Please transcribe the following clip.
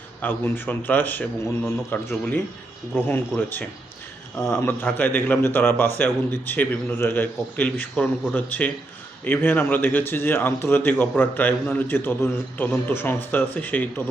আগুন, সন্ত্রাস এবং অন্যান্য কার্যাবলী গ্রহণ করেছে। আমরা ঢাকায় দেখলাম যে তারা বাসে আগুন দিচ্ছে, বিভিন্ন জায়গায় ককটেল বিস্ফোরণ ঘটাচ্ছে। ইভেন আমরা দেখেছি যে আন্তর্জাতিক অপরাধ ট্রাইব্যুনালের যে তদন্ত সংস্থা আছে, সেই তদন্ত।